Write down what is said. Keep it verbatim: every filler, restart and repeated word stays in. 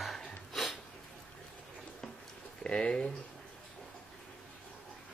Oke.